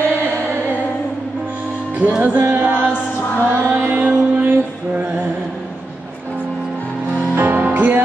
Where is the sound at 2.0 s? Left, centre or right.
Right.